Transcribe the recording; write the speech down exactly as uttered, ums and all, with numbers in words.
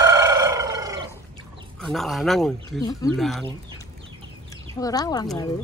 Anak lanang diulang. Ora ora gawe.